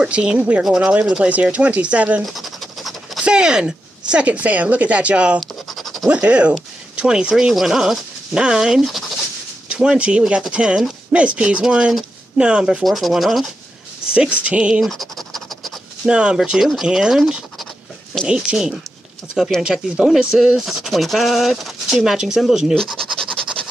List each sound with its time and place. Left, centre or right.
0.0 s speech: centre
2.2 s scratch: centre
3.3 s speech: centre
5.4 s scratch: centre
6.2 s speech: centre
12.8 s speech: centre
14.1 s speech: centre
14.8 s scratch: centre
16.1 s speech: centre
18.3 s speech: centre
22.9 s scratch: centre